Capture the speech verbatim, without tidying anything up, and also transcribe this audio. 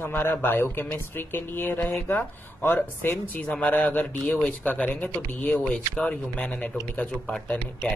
हमारा बायोकेमिस्ट्री के लिए रहेगा और सेम चीज हमारा अगर D A O H का करेंगे तो D A O H का और ह्यूमन एनाटॉमी का जो पैटर्न है।